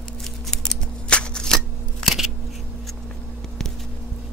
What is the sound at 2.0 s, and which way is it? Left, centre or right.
Scissors, centre.